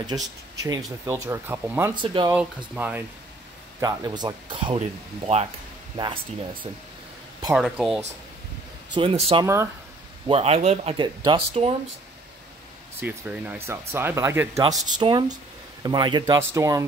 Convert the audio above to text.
I just changed the filter a couple months ago because mine got, it was like coated in black nastiness and particles. So in the summer, where I live, I get dust storms. See, it's very nice outside, but I get dust storms. And when I get dust storms,